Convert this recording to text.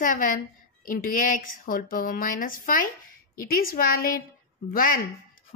7 into x whole power minus 5. It is valid when